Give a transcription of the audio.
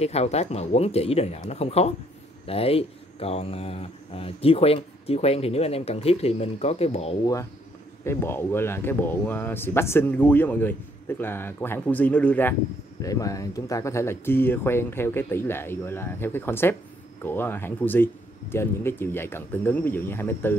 Cái thao tác mà quấn chỉ rồi nọ nó không khó. Đấy, còn chia khoen thì nếu anh em cần thiết thì mình có cái bộ gọi là cái bộ spacing gui á mọi người, tức là của hãng Fuji nó đưa ra để mà chúng ta có thể là chia khoen theo cái tỷ lệ gọi là theo cái concept của hãng Fuji trên những cái chiều dài cần tương ứng, ví dụ như 2m4.